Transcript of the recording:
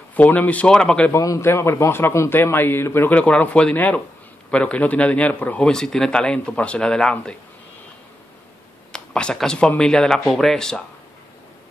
Fue una emisora para que le pongan un tema, para que le pongan a sonar con un tema, y lo primero que le cobraron fue dinero. Pero que no tenía dinero, pero el joven sí tiene talento para salir adelante, para sacar a su familia de la pobreza.